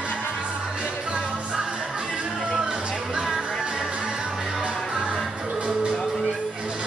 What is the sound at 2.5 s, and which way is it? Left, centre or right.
Music, right.